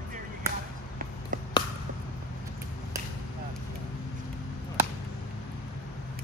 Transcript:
There you got it.